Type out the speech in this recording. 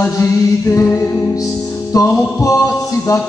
De Deus, tomo posse da